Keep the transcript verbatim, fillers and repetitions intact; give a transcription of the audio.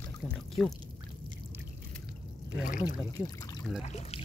Laki, laki. Laki, laki.